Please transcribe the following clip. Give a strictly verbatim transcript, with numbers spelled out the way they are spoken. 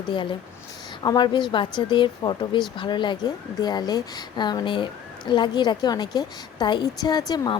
দেয়ালে। আমার বেশ বাচ্চাদের ফটো বেশ ভালো লাগে দেয়ালে, মানে লাগিয়ে রাখে অনেকে। তাই ইচ্ছা আছে মা।